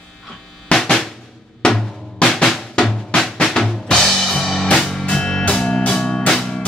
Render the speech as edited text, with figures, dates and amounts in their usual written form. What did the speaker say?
(no speech)